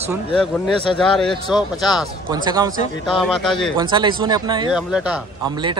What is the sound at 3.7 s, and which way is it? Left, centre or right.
Speech, centre.